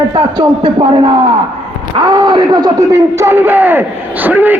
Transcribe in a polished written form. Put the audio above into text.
এটা চলতে পারে না। আর এটা যতদিন চলবে শ্রমিক।